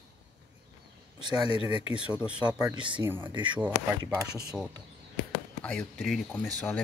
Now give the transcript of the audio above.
O serralheiro veio aqui e soldou só a parte de cima, deixou a parte de baixo solta. Aí o trilho começou a levar.